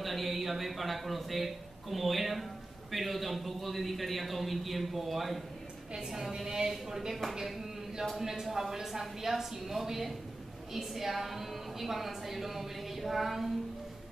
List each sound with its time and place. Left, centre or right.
0.0 s a man's voice: centre
6.3 s a woman's voice: centre
8.2 s a woman's voice: centre